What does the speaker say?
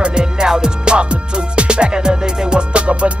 Turning out as prostitutes. Back in the day, they was thugger, but